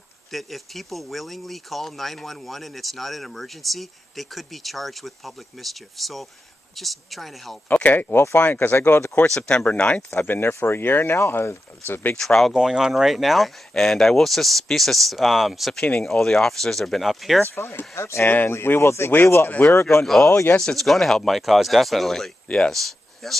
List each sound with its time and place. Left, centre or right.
0.3 s speech: centre
7.6 s speech: left
8.1 s speech: left
9.3 s speech: centre
10.2 s speech: left
12.2 s speech: centre
12.5 s speech: centre
15.8 s speech: centre
17.6 s speech: left
18.2 s speech: left
19.4 s speech: left
19.7 s speech: left
20.0 s speech: centre